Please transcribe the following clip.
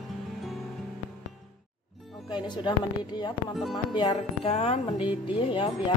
Oke, ini sudah mendidih ya teman-teman. Biarkan mendidih ya, biar